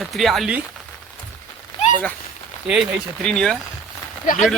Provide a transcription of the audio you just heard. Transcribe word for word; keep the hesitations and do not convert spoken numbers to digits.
छत्री आली बघा. हे भाई, छत्री नाही. दीड.